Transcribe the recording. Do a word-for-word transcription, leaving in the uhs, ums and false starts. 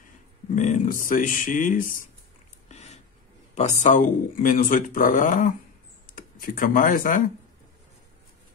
Menos seis x. Passar o menos oito para lá, fica mais, né?